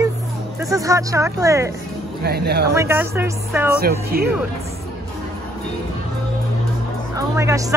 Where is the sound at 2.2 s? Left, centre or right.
Right.